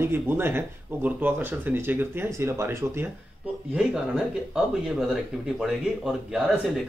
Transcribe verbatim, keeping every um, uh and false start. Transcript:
की बूंदें हैं वो गुरुत्वाकर्षण से नीचे गिरती हैं, इसीलिए बारिश होती है। तो यही कारण है कि अब ये वेदर एक्टिविटी बढ़ेगी और ग्यारह से लेकर।